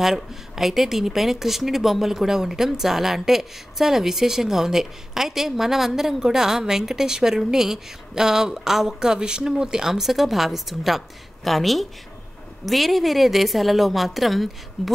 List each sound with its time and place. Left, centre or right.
0.0 s a woman's voice: centre